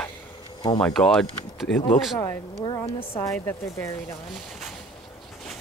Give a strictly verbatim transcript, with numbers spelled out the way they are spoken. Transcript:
Oh my God, it looks... oh my God, we're on the side that they're buried on.